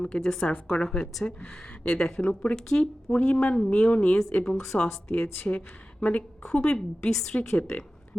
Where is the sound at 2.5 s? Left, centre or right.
Centre.